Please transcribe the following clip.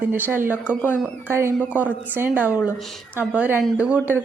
അതിന്റെ ഷെല്ലൊക്കെ പോയി കഴിയുമ്പോൾ കുറച്ചേ ഉണ്ടാവുള്ളൂ. അപ്പോൾ രണ്ട് കൂട്ടർക്ക്.